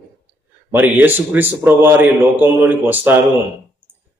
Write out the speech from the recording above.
మరి యేసుక్రీస్తు ప్రభువారి లోకంలోనికి వస్తారు.